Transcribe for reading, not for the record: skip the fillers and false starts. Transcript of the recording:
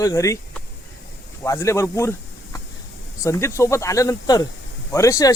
घरी वाजले भरपूर. संदीप सोबत आल्यानंतर बरेचसे.